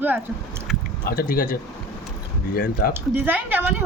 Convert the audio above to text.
আছে। আচ্ছা ঠিক আছে, ডিজাইন থাক। ডিজাইন যেমনই।